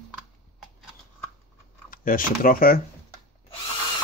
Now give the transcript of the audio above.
Jeszcze trochę.